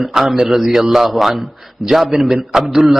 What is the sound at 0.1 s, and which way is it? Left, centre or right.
A man's voice, centre.